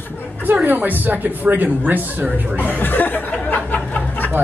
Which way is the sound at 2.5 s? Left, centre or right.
Left.